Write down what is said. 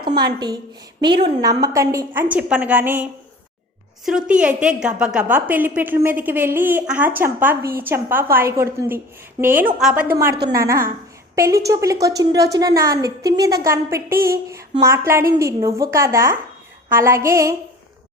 Aunty, మీరు నమ్మకండి అని చెప్పనగానే శృతి అయితే గబగబా పెళ్లిపీటల మీదకి వెళ్ళి ఆ చంప వీ చంప వాయగొడుతుంది. నేను అబద్ధమాడుతున్నానా? పెళ్లి చూపులకు వచ్చిన రోజున నా నెత్తి మీద గన్పెట్టి మాట్లాడింది నువ్వు కాదా? అలాగే.